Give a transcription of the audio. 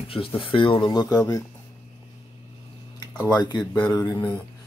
Just the feel, the look of it. I like it better than the